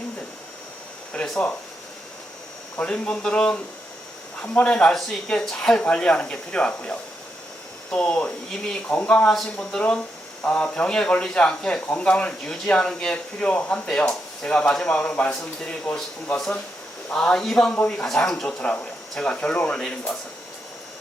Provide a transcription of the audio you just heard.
힘듭니다. 그래서 걸린 분들은 한 번에 날 수 있게 잘 관리하는 게 필요하고요. 또 이미 건강하신 분들은 병에 걸리지 않게 건강을 유지하는 게 필요한데요. 제가 마지막으로 말씀드리고 싶은 것은 이 방법이 가장 좋더라고요. 제가 결론을 내린 것은.